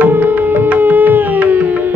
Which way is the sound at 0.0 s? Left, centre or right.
Right.